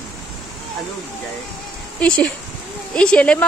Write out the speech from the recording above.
Ishi le.